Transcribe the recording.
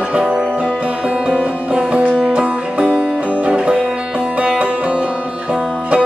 (no speech)